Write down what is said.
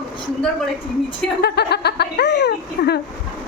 সুন্দর করেছি নিচে।